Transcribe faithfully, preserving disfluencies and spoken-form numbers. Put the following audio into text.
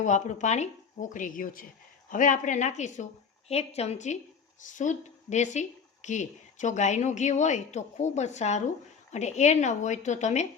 આપણું પાણી ઉકળી ગયું છે. હવે આપણે નાખીશું એક ચમચી શુદ્ધ દેશી ઘી. જો ગાયનું ઘી હોય તો ખૂબ જ સારું, અને એ ન હોય તો તમે